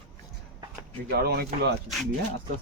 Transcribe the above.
দেখি আরো অনেকগুলো আছে, তুলি, হ্যাঁ, আস্তে আস্তে।